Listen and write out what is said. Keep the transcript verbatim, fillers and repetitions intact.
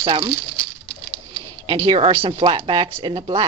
Some. And here are some flatbacks in the black.